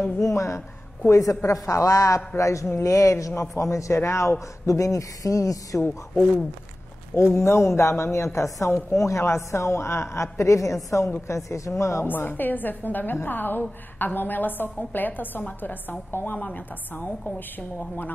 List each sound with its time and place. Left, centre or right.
0.2 s a woman's voice: left
7.2 s a woman's voice: left
12.1 s a woman's voice: left
16.3 s a woman's voice: left